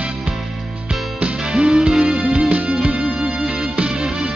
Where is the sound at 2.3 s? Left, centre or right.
Right.